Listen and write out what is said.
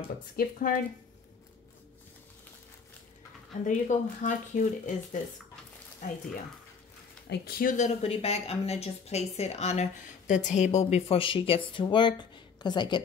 Starbucks gift card. And there you go. How cute is this idea? A cute little goodie bag. I'm going to just place it on the table before she gets to work because I get